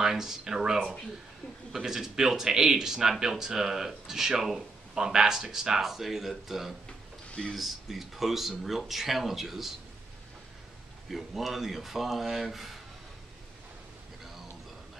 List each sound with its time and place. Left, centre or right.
0.0 s speech: centre
7.2 s a sound: left
7.5 s speech: centre
11.1 s speech: centre